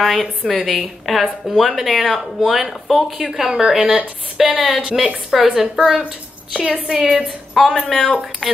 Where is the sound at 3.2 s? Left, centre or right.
Centre.